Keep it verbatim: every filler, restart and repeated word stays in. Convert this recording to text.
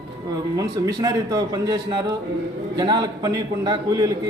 మున్సి మిషనరీతో పనిచేసినారు. జనాలకు పనికుండా కూలీలకి.